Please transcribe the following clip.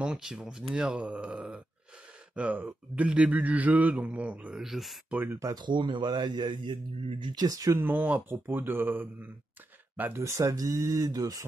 Qui vont venir dès le début du jeu, donc bon, je spoil pas trop, mais voilà, il y a du questionnement à propos de sa vie, de son